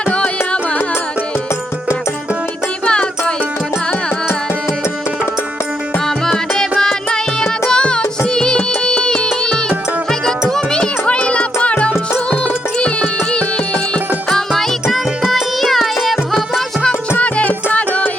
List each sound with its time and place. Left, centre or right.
0.0 s music: left
2.8 s music: centre
6.1 s music: centre
14.3 s music: centre
17.2 s music: left